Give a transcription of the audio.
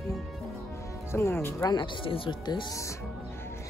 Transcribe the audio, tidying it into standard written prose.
So I'm gonna run upstairs with this.